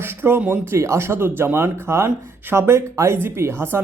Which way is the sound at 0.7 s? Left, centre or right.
Right.